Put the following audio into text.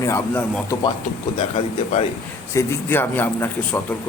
আপনার মত পার্থক্য দেখা দিতে পারে, সেদিক দিয়ে আমি আপনাকে সতর্ক।